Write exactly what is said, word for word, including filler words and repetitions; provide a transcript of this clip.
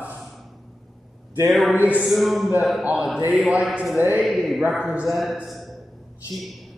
Dare we assume that on a day like today, they represent cheap